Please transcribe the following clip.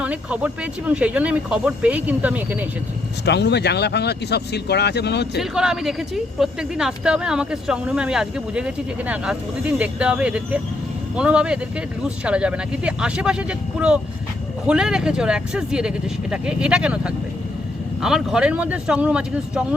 অনেক খবর পেয়েছি এবং সেই জন্য আমি খবর পেয়েই কিন্তু আমি এখানে এসেছি। স্ট্রং রুমে জানলা ফাংলা কি সব সিল করা আছে মনে হচ্ছে? সিল করা আমি দেখেছি, প্রত্যেকদিন আসতে হবে আমাকে স্ট্রং রুমে। আমি আজকে বুঝে গেছি যে এখানে প্রতিদিন দেখতে হবে এদেরকে, কোনোভাবে এদেরকে লুজ ছাড়া যাবে না। কিন্তু আশেপাশে যে পুরো খুলে রেখেছে ওরা, অ্যাক্সেস দিয়ে রেখেছে এটাকে, এটা কেন থাকবে? আমার ঘরের মধ্যে স্ট্রং রুম আছে, কিন্তু স্ট্রং